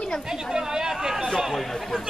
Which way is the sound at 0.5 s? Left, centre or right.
Centre.